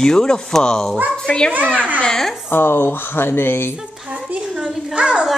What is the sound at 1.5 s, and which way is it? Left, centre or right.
Speech, right.